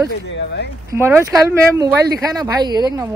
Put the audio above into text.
मनोज कल मैं मोबाइल दिखाया ना भाई, ये देख ना।